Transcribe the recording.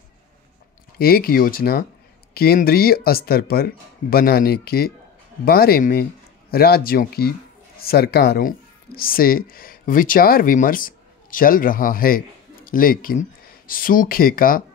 एक योजना केंद्रीय स्तर पर बनाने के बारे में राज्यों की सरकारों से विचार विमर्श चल रहा है, लेकिन सूखे का।